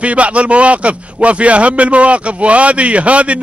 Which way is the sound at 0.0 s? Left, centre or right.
Right.